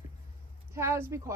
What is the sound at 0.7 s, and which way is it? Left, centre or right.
Speech, centre.